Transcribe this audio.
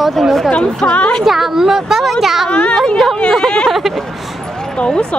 我定咗咁快？ 25啊，得翻25分鐘啫。倒水。